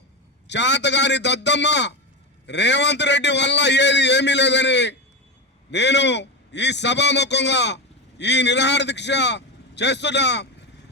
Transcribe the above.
చేతగాని దద్దమ్మ రేవంత్ రెడ్డి వల్ల ఏది ఏమీ లేదని నేను ఈ సభాముఖంగా ఈ నిరాహార దీక్ష చేస్తున్నా.